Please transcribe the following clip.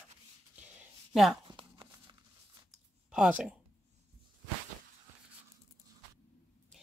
Now, pausing.